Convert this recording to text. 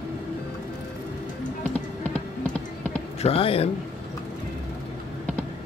Trying.